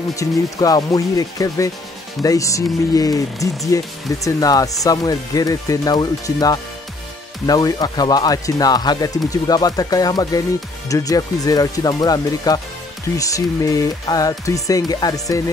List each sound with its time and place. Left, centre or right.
0.1 s speech: centre